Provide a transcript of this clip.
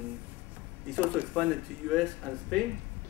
It's also expanded to US and Spain.